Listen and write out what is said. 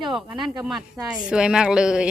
ดอกอันนั้นก็มัดใส่ สวยมากเลย